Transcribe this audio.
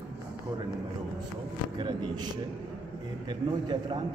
Accorre numeroso, gradisce e per noi teatranti.